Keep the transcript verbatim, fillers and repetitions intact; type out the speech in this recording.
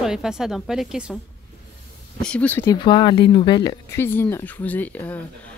Sur les façades, hein, pas les caissons. Si vous souhaitez voir les nouvelles cuisines, je vous ai euh,